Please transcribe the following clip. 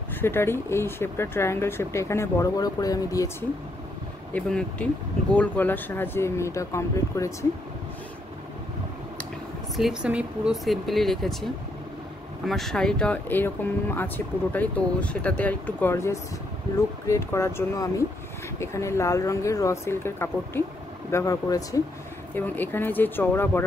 সেটারই এই শেপটা, ট্রায়াঙ্গেল শেপটা এখানে বড় বড় করে আমি দিয়েছি এবং একটি গোল গলার সাহায্যে আমি এটা কমপ্লিট করেছি। স্লিভস আমি পুরো সিম্পলি রেখেছি। আমার শাড়িটা এরকম আছে পুরোটাই, তো সেটাতে আর একটু gorgeous look create করার জন্য আমি এখানে লাল রঙের র সিল্কের কাপড়টি ব্যবহার করেছি এবং এখানে যে চওড়া বর্ডার।